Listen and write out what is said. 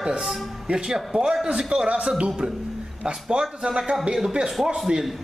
Ele tinha portas e couraça dupla. As portas eram na cabeça, no pescoço dele.